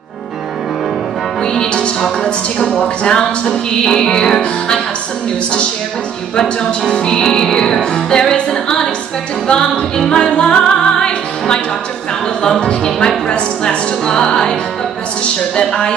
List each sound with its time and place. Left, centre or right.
1.4 s music: centre
6.9 s music: left